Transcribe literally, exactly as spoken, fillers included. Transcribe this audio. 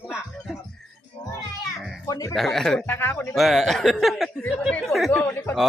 คนนี้เป็นคนจุดนะคะ คนนี้เป็นคนจุดไม่ส่วนร่วมคนนี้คน อ๋อ